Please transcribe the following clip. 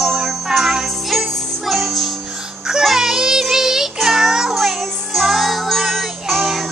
4, 5, 6, switch. Crazy girl is slow I am.